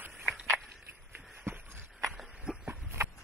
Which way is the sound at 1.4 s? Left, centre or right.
Right.